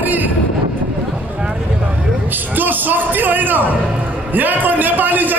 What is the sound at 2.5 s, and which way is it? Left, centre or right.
A man's voice, right.